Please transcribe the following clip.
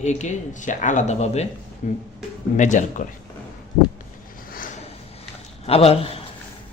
একে সে আলাদাভাবে মেজার করে। আবার।